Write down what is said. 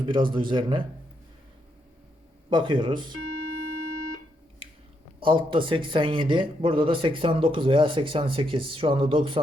Biraz da üzerine. Bakıyoruz. Altta 87, burada da 89 veya 88. Şu anda 90.